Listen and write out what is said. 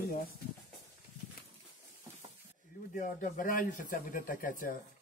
Люди одобряють, що це буде таке. Це.